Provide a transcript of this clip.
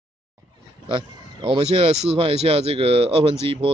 来，我们现在示范一下这个1/2波。